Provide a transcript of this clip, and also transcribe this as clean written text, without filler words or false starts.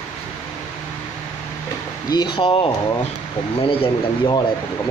ยี่ห้อ ผมไม่แน่ใจเหมือนกันยี่ห้ออะไรผมก็ไม่